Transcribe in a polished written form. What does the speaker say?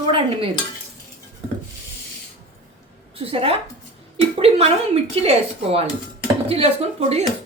చూడండి మీరు చూసారా. ఇప్పుడు మనం మిర్చిలు వేసుకోవాలి. మిర్చిలు వేసుకొని పొడి.